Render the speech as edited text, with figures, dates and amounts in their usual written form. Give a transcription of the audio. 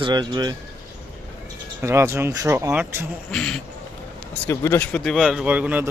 আসবে রাজহংস 8। আজকে বৃহস্পতিবার বরগুনা।